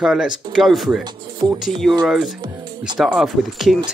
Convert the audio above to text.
Let's go for it. 40 euros. We start off with the King.